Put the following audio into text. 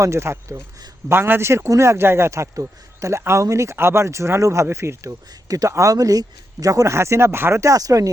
থাকতো, বাংলাদেশের কোনো এক জায়গায় থাকতো, তাহলে আওয়ামী লীগ আবার জোরালোভাবে ফিরতো। কিন্তু আওয়ামী লীগ যখন হাসিনা ভারতে আশ্রয় নিয়ে